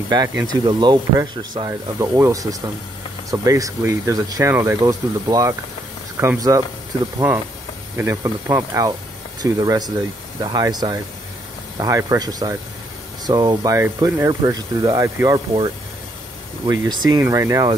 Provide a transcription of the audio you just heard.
Back into the low pressure side of the oil system. So basically there's a channel that goes through the block, comes up to the pump, and then from the pump out to the rest of the high side, the high pressure side. So by putting air pressure through the IPR port, what you're seeing right now is